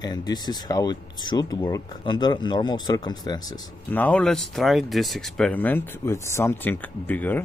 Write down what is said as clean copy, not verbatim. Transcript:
And this is how it should work under normal circumstances. Now let's try this experiment with something bigger.